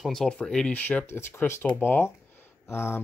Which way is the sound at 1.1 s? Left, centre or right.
Left.